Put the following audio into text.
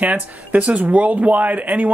This is worldwide. Anyone